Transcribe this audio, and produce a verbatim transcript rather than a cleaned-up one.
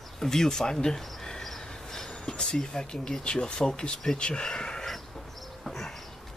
Viewfinder. Let's see if I can get you a focus picture.